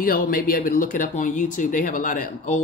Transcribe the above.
You all may be able to look it up on YouTube. They have a lot of old